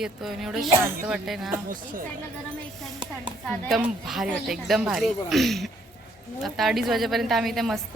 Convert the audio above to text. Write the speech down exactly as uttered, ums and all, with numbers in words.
येतोय आणि एवढं शांत वाटतंय ना, एकदम भारी वाटतं, एकदम भारी. आता अडीच वाजेपर्यंत आम्ही इथे मस्त.